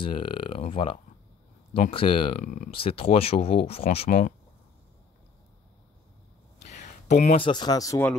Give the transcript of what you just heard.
Voilà. Donc, ces trois chevaux, franchement, pour moi, ça sera soit le